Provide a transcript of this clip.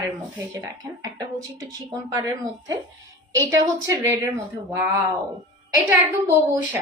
মধ্যে এই যে দেখেন, একটা হচ্ছে একটু চিকন পাড়ের মধ্যে, এটা হচ্ছে রেড এর মধ্যে। ওয়াও, এটা একদম ববুষা।